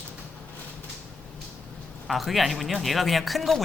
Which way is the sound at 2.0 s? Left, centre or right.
Centre.